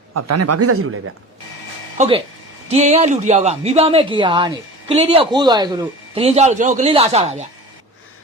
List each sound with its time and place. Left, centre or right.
0.1 s speech: right
2.0 s speech: centre